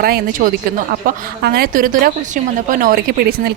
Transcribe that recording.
എന്ന് ചോദിക്കുന്നു. അപ്പോൾ അങ്ങനെ തുരുതുര ക്വസ്റ്റ്യൻ വന്നപ്പോൾ നോറയ്ക്ക് പിടിച്ചു.